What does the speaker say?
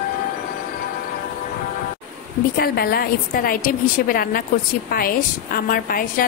বিকালবেলা ইফতার আইটেম হিসেবে রান্না করছি পায়েস। আমার পায়েস।